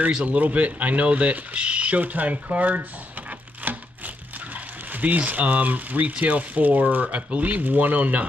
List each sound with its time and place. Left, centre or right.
0.1 s speech: right
3.7 s crumpling: right
4.9 s speech: right